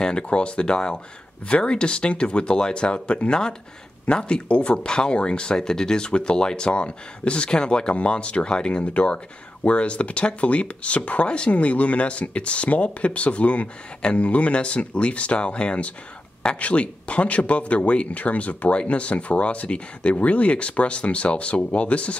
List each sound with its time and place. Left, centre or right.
0.0 s speech: left